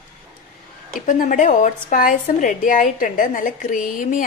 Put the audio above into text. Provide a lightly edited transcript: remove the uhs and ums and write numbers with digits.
ഇപ്പം നമ്മുടെ ഓട്സ് പായസം റെഡി ആയിട്ടുണ്ട്. നല്ല ക്രീമി.